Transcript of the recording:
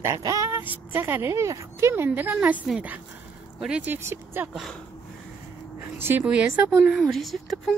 다가 십자가를 이렇게 만들어 놨습니다. 우리 집 십자가. 집 위에서 보는 우리 집도.